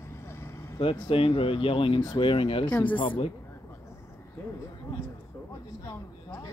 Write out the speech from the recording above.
So that's Sandra yelling and swearing at us in public.